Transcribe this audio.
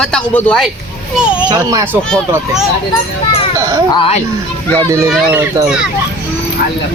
બતાવું બધું, હાલ. શર્માસો ખોટો તે. હા, હાલ. ગાડી લઈને આવ્યો અત્યારે. હાલ.